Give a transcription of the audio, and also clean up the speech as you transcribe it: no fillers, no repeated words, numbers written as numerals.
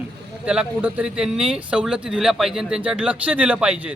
त्याला कुठंतरी त्यांनी सवलती दिल्या पाहिजे आणि त्यांच्याकडे लक्ष दिलं पाहिजे.